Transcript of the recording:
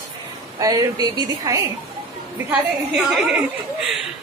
और बेबी दिखाएं, दिखा दें।